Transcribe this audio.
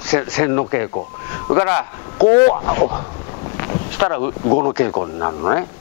線の稽古。それからこうしたら碁の稽古になるのね。